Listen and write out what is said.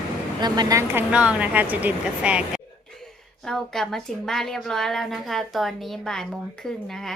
เรามานั่งข้างนอกนะคะ จะดื่มกาแฟกัน เรากลับมาถึงบ้านเรียบร้อยแล้วนะคะ ตอนนี้บ่ายโมงครึ่งนะคะ